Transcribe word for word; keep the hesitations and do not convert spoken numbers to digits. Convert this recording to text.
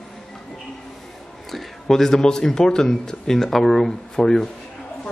What is the most important in our room for you?